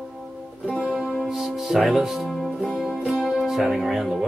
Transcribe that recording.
Sailist, sailing around the world.